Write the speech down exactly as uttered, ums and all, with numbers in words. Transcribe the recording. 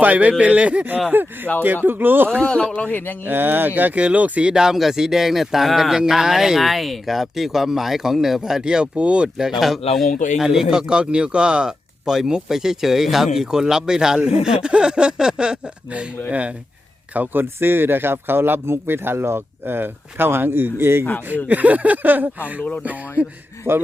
ปล่อยไม่เป็นเลย เออเรา เก็บทุกลูก เออเราเราเห็นอย่างนี้ เออก็คือลูกสีดำกับสีแดงเนี่ยต่างกันยังไง ต่างกันยังไง ครับที่ความหมายของเหนือพาเที่ยวพูดนะครับ เราเรางงตัวเอง อันนี้ก็ก๊อกนิวก็ปล่อยมุกไปเฉยๆครับ อีกคนรับไม่ทัน งงเลย เออเขาคนซื่อนะครับ เขารับมุกไม่ทันหรอกเออเท่าหางอึ่งเอง ห่างอื่นความรู้เราน้อย ความ